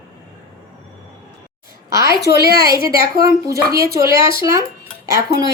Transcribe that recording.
আয় চলে আয়, এই যে দেখো আমি পুজো দিয়ে চলে আসলাম। এখন।